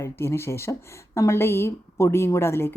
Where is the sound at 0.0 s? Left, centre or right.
Left.